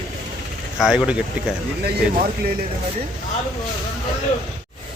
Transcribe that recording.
కాయ కూడా గట్టి కాయ. నిన్న ఈ మార్కులు వేయలేదు మరి.